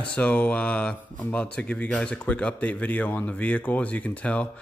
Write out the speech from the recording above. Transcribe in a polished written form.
So I'm about to give you guys a quick update video on the vehicle. As you can tell,